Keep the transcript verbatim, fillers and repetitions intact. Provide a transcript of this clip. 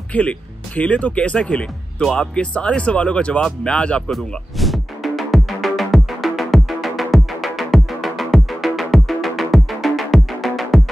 खेले खेले तो कैसा खेले, तो आपके सारे सवालों का जवाब मैं आज आपको दूंगा।